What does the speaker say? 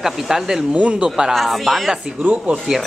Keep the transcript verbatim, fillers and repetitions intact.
Capital del mundo para bandas Así es. Y grupos.